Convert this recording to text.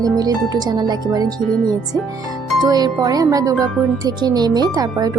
মিলে দুটো জানালা একেবারে ঘিরে নিয়েছে। তো এরপরে আমরা দুর্গাপুর থেকে নেমে তারপরে।